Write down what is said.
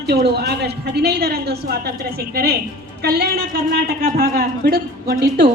7 August 15ರಂದು ಸ್ವಾತಂತ್ರ್ಯ ಸಿಕ್ಕರೆ ಕಲ್ಯಾಣ ಕರ್ನಾಟಕ ಭಾಗ ಬಿಡುಗೊಂಡಿದ್ದು.